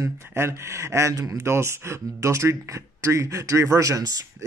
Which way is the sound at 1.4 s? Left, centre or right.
Right.